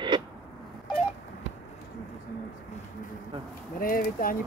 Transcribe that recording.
Marie, vytáhni.